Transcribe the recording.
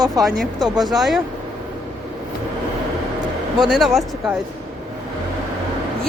Фані. Хто бажає, вони на вас чекають.